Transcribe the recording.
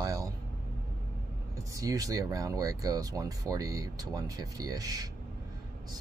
It's usually around where it goes, 140 to 150-ish.